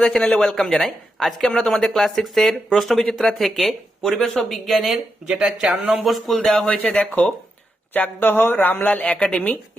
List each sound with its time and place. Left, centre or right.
0.0 s speech: centre
5.3 s speech: centre
6.8 s speech: centre
7.9 s speech: left